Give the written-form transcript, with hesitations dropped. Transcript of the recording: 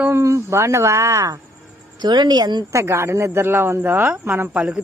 బాగున్నావా? చూడండి ఎంత గాఢ నిద్రలో ఉందో. మనం పలుకు.